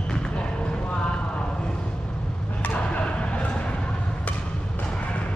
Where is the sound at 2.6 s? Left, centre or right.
Left.